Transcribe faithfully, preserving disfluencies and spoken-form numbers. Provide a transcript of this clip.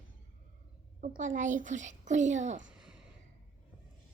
오빠 나 이거 렉 걸려.